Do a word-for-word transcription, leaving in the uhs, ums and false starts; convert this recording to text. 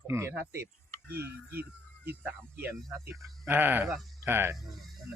หกเกียนห้าสิบยี่ยี่ยี่สามเกียนห้าสิบ อ่า ใช่ป่ะ ใช่